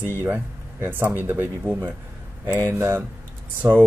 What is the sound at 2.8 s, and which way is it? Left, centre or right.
Speech, right.